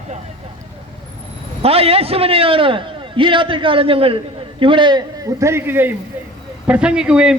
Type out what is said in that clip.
ആ യേശുവിനെയാണ് ഈ രാത്രികാലം ഞങ്ങൾ ഇവിടെ ഉദ്ധരിക്കുകയും പ്രസംഗിക്കുകയും.